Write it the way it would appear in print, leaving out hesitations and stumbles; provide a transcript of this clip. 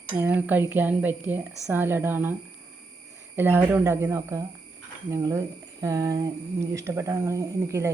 കഴിക്കാൻ പറ്റിയ സാലഡാണ്. എല്ലാവരും ഉണ്ടാക്കി നോക്കുക. നിങ്ങൾ ഇഷ്ടപ്പെട്ടാൽ നിങ്ങൾ എനിക്ക്.